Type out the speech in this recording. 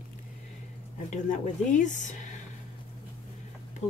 I've done that with these. Pull